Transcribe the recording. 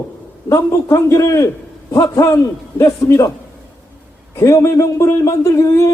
남북관계를 파탄냈습니다. 계엄의 명분을 만들기 위해.